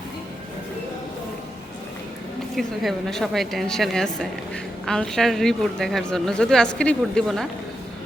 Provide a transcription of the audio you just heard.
কিছু খাইব না, সবাই টেনশনে আছে আলট্রার রিপোর্ট দেখার জন্য। যদিও আজকে রিপোর্ট দিব না।